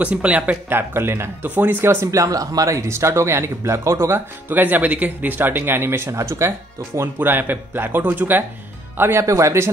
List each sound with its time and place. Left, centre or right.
0.0 s speech: centre; by 4.2 s right
4.5 s speech: right
7.2 s speech: right
9.2 s speech: right